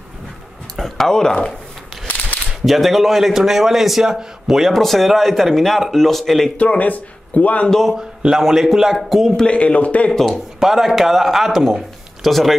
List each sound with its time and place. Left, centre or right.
0.7 s speech: centre
2.6 s a man's voice: centre
6.5 s speech: left
7.8 s a man's voice: centre
9.6 s speech: left
10.1 s speech: centre
10.6 s a man's voice: centre